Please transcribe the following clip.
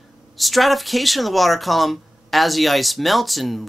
Stratification of the water column as the ice melts and